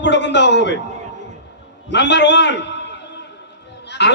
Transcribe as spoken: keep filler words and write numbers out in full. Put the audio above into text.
উপঢৌকন দেওয়া হবে। Number one.